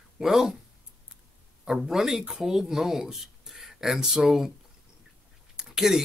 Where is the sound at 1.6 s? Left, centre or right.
Centre.